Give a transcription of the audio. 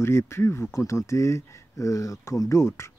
Auriez pu vous contenter, comme d'autres,